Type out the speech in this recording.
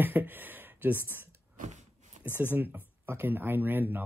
Just, this isn't a fucking Ayn Rand novel.